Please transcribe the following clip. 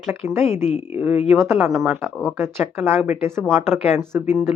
కింద ఇది యువతలు అన్నమాట. ఒక చెక్కలాగా పెట్టేసి వాటర్ క్యాన్స్, బిందులు.